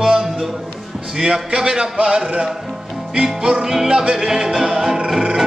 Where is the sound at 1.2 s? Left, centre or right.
Centre.